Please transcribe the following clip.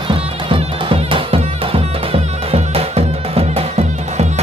(no speech)